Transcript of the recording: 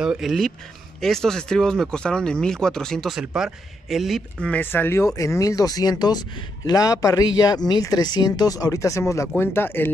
El lip, estos estribos me costaron en 1400 el par. El lip me salió en 1200. La parrilla 1300. Ahorita hacemos la cuenta.